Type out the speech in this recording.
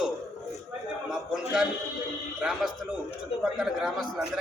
మా పొన్కల్ గ్రామస్తులు, చుట్టుపక్కల గ్రామస్తులు అందరూ.